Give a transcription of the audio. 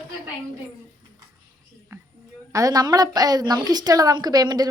അത് നമുക്കിഷ്ടമുള്ള നമുക്ക് പേയ്മെന്റ്.